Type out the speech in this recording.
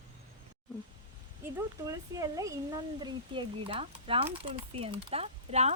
ಇದು ತುಳಸಿಯಲ್ಲೇ ಇನ್ನೊಂದು ರೀತಿಯ ಗಿಡ, ರಾಮ್ ತುಳಸಿ ಅಂತ. ರಾಮ್.